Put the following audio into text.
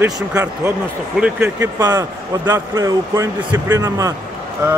Ličnu kartu, odnosno kolika je ekipa, odakle, u kojim disciplinama?